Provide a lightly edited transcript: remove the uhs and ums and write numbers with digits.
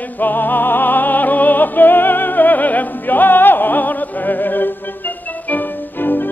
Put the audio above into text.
Caro sembiante.